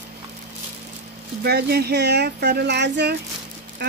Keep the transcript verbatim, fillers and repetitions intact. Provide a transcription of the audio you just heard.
Virgin Hair Fertilizer.